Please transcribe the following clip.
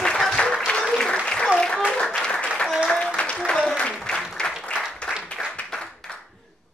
Faz tudo. Fogo. Ah, muito bem.